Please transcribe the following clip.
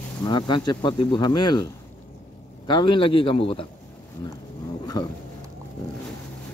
Makan cepat ibu hamil. Kawin lagi kamu botak. Nah, mau kawin.